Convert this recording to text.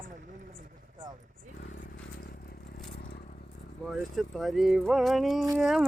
બસ તારી વાણી.